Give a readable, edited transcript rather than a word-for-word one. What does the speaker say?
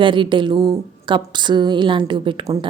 గరిటెలు, కప్స్ ఇలాంటివి పెట్టుకుంటాను.